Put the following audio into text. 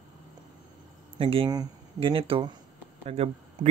Naging ganito.